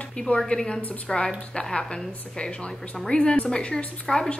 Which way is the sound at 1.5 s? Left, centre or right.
Centre.